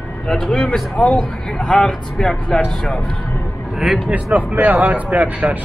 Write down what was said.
Da drüben ist auch Harzberglandschaft. Da hinten ist noch mehr Harzberglandschaft.